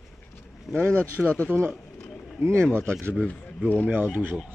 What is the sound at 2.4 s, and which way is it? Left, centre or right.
Speech, right.